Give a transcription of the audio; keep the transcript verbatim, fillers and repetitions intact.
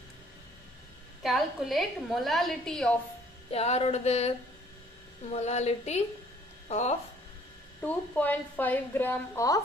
Calculate molality of யாரோடது? Molality of two point five gram of.